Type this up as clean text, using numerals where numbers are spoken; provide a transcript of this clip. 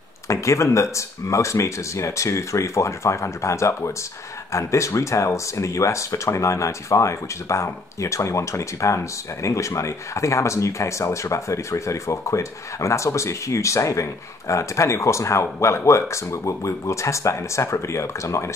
And given that most meters, you know, 200, 300, 400, 500 pounds upwards, and this retails in the US for $29.95, which is about, you know, 21, 22 pounds in English money. I think Amazon UK sell this for about 33, 34 quid. I mean, that's obviously a huge saving, depending, of course, on how well it works. And we'll test that in a separate video because I'm not in a